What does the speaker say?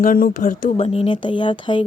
રીંગણનું ભરતું બનીને તૈયાર થઈ.